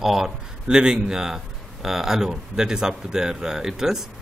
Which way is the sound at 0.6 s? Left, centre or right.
Centre.